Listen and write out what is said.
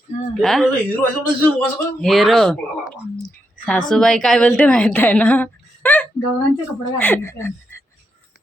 हा? हिरो. सासूबाई काय बोलते माहित आहे ना? गौरांचे कपडे घालायचे.